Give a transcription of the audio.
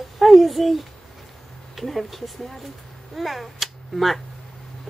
Hi, Izzy. Can I have a kiss now, Addie? Ma. Ma.